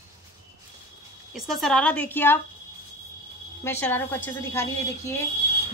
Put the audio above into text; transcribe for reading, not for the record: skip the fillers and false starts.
इसका शरारा देखिए आप, मैं शरारा को अच्छे से दिखा रही हूँ, ये देखिए।